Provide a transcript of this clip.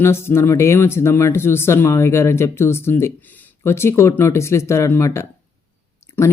వస్తుంది అనమాట. ఏమొచ్చిందమ్మా అంటే చూస్తాను మావయ్య గారు అని చెప్పి చూస్తుంది. వచ్చి కోర్టు నోటీసులు ఇస్తారనమాట. మన.